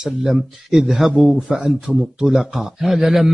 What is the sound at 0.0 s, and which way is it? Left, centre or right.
A man's voice, centre.